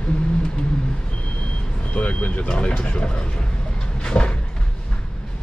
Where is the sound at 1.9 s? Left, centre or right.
Left.